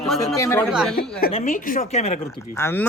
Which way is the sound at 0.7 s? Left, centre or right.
Centre.